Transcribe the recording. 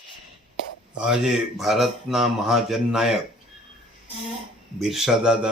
આજે ભારતના મહાજનનાયક બિરસા દાદા.